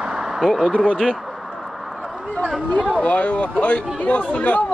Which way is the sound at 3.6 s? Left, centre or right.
Left.